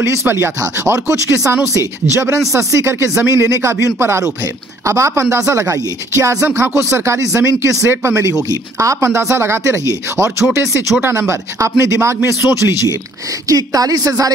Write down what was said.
Lease पर लिया था और कुछ किसानों से जबरन सस्ती करके जमीन लेने का भी उन पर आरोप है। अब आप अंदाजा लगाइए कि आजम खां को सरकारी जमीन किस रेट पर मिली होगी। आप अंदाजा लगाते रहिए और छोटे से छोटा नंबर अपने दिमाग में सोच लीजिए कि 41,000।